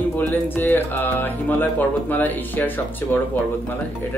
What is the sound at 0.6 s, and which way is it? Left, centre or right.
Speech, left.